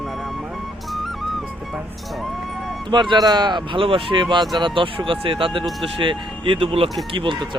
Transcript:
আমার, বুঝতে পারছো? তোমার যারা ভালোবাসে বা যারা দর্শক আছে তাদের উদ্দেশ্যে ঈদ উপলক্ষে কি বলতে চাও?